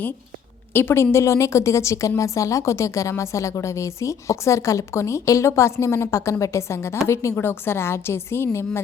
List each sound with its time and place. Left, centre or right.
0.7 s a woman's voice: left
1.1 s a woman's voice: left
7.3 s a woman's voice: left